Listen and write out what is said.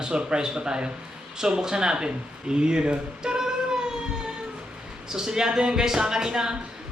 Surprise pa tayo. So, buksan natin. Iyon oh. So, selyado yan guys sa kanina.